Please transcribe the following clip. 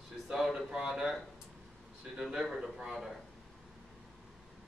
She sold the product. She delivered the product.